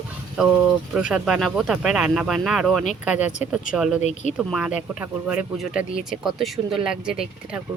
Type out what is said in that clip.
তো প্রসাদ বানাবো, তারপরে রান্না বান্না আরও অনেক কাজ আছে। তো চলো দেখি। তো মা দেখো ঠাকুর ঘরে পুজোটা দিয়েছে, কত সুন্দর লাগছে দেখতে ঠাকুর।